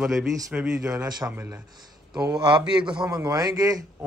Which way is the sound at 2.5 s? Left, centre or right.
Right.